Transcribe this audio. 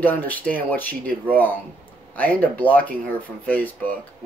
To understand what she did wrong. I end up blocking her from Facebook.